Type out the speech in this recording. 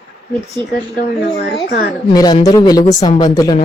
మీరు చీకటిలో ఉన్నవారు కారు. మీరందరూ వెలుగు సంబంధులను.